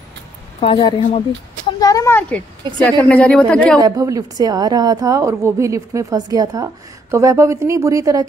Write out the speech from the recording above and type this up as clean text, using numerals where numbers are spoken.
कहाँ जा रहे हैं हम अभी? हम जा रहे हैं मार्केट। क्या करने जा रही है बता? क्या? वैभव लिफ्ट से आ रहा था और वो भी लिफ्ट में फंस गया था, तो वैभव इतनी बुरी तरह।